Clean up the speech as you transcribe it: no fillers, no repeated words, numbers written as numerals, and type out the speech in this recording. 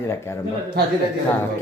Carrom board.